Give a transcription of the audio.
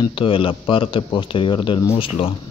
De la parte posterior del muslo.